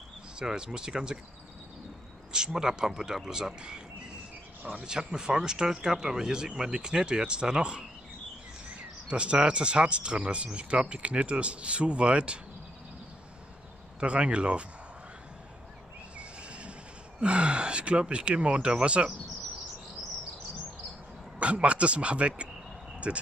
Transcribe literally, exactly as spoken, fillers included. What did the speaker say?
So, jetzt muss die ganze Schmodderpampe da bloß ab. Und ich hatte mir vorgestellt gehabt, aber hier sieht man die Knete jetzt da noch, dass da jetzt das Harz drin ist. Und ich glaube, die Knete ist zu weit da reingelaufen. Ich glaube, ich gehe mal unter Wasser und mach das mal weg. Das.